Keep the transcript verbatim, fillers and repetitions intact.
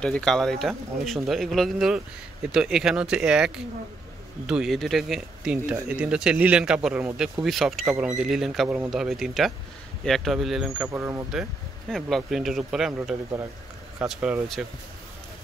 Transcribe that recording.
এটারই কালার এটা অনেক সুন্দর। এগুলো কিন্তু তো এখানে হচ্ছে এক দুই, এই দুইটা তিনটা, এই তিনটা হচ্ছে লিলেন কাপড়ের মধ্যে, খুবই সফট কাপড়ের মধ্যে, লিলেন কাপড়ের মধ্যে হবে এই তিনটা। এই একটা হবে লিলেন কাপড়ের মধ্যে, হ্যাঁ, ব্লক প্রিন্টের উপরে এমব্রয়ডারি করা কাজ করা রয়েছে।